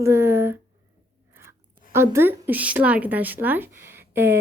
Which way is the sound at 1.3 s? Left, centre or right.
Centre.